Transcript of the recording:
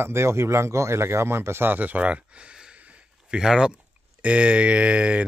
De hojiblanco en la que vamos a empezar a asesorar. Fijaros, en